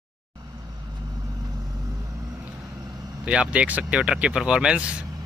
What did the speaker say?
तो ये आप देख सकते हो ट्रक की परफॉर्मेंस।